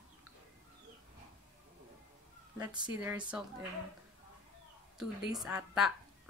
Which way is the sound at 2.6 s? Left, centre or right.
Centre.